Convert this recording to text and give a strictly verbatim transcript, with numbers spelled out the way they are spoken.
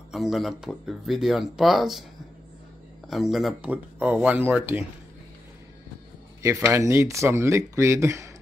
I'm gonna put the video on pause. I'm gonna put, oh, one more thing. If I need some liquid,